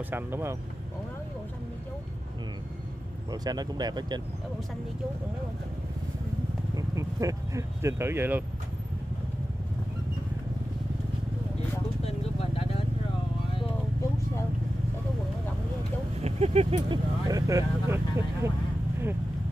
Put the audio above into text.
Xanh đúng không? Bộ đó với bộ xanh đi chú. Ừ. Bộ xanh nó cũng đẹp ở trên. Cái bộ xanh đi chú, đừng lấy bộ trắng. Trên thử vậy luôn. Chị cứu tinh của mình đã đến rồi. Cô chú sao? Sao cái quần nó rộng với chú? Rồi, giờ nó.